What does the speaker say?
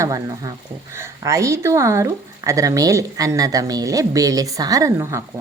ಹಾಕು. 5-6 ಅದರ ಮೇಲೆ ಅನ್ನದ ಮೇಲೆ ಬೇಳೆ ಸಾರನ್ನು ಹಾಕು.